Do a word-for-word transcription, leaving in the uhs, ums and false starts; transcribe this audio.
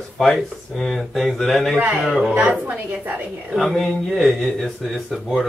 Fights and things of that nature. Right. Or, That's when it gets out of hand. I mean, yeah, it- it's a, it's a border.